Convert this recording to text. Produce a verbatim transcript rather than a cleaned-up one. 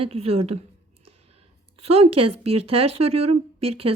Düz ördüm. Son kez bir ters örüyorum. Bir kez.